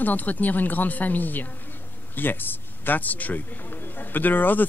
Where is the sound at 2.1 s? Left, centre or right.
Left.